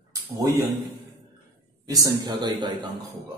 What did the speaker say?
वही अंक इस संख्या का इकाई का अंक होगा।